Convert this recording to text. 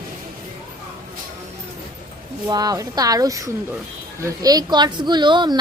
Wow, এটা তো আরো সুন্দর। এই কটসগুলো।